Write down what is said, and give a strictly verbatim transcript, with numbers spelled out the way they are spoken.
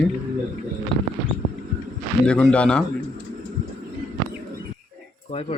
দেখুন ডানা। কয়।